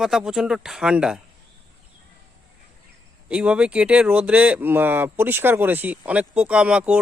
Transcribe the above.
পাতা প্রচণ্ড ঠান্ডা। এইভাবে কেটে রোদ্রে পরিষ্কার করেছি। অনেক পোকামাকড়।